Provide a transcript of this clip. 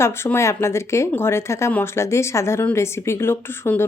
সবসময় আপনাদেরকে ঘরে থাকা মশলা দিয়ে সাধারণ রেসিপিগুলো একটু সুন্দর।